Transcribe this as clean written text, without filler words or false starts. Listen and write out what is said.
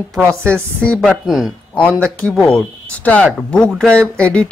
Process C button on the keyboard. Start BookDrive Editor.